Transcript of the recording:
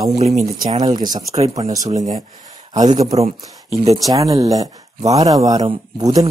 அவங்களையும் இந்த சேனலுக்கு சப்ஸ்கிரைப் பண்ண சொல்லுங்கள். அதுக்கப்புறம் இந்த சேனலில் வார வாரம் புதன்.